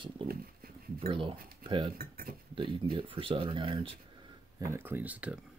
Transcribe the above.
It's a little Brillo pad that you can get for soldering irons, and it cleans the tip.